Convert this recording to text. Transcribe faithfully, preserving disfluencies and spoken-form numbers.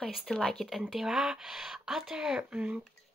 I still like it. And there are other um,